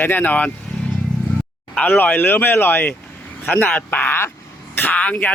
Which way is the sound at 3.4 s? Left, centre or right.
Centre.